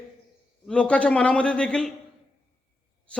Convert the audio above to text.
लोकांच्या मनामध्ये देखील.